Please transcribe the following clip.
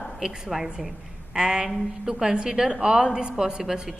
XYZ and to consider all these possible situations.